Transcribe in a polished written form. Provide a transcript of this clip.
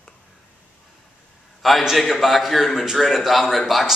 Hi, Jacob Bach here in Madrid at the On the Red Box.